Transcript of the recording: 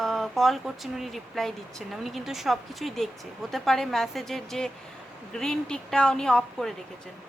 Call করছেন উনি reply দিচ্ছেন না, উনি কিন্তু সব কিছুই দেখছে। হতে পারে মেসেজের যে গ্রিন টিকটা উনি অফ করে রেখেছেন।